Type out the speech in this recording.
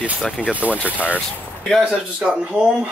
See if I can get the winter tires. Hey guys, I've just gotten home.